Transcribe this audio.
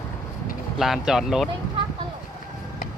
ลานจอดรถ